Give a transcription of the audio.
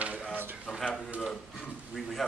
I'm happy with we have.